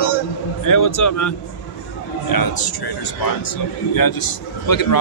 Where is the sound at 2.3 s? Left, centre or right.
Left.